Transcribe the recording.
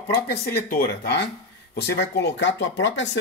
Própria seletora, tá? Você vai colocar a tua própria